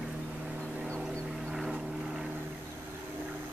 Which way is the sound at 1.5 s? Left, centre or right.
Centre.